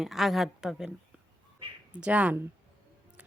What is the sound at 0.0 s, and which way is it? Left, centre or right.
Speech, centre.